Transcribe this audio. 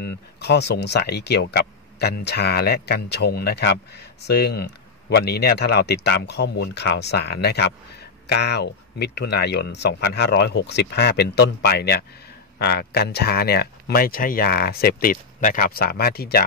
ข้อสงสัยเกี่ยวกับกัญชาและกัญชงนะครับ ซึ่งวันนี้เนี่ยถ้าเราติดตามข้อมูลข่าวสารนะครับ 9 มิถุนายน 2565 เป็นต้นไปเนี่ย กัญชาเนี่ยไม่ใช่ยาเสพติดนะครับ สามารถที่จะ